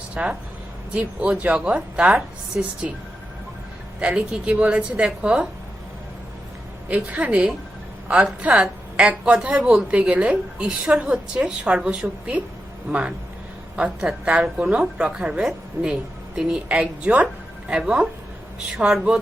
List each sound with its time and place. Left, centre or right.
0.1 s speech: centre
4.0 s a woman's voice: centre
6.8 s a woman's voice: right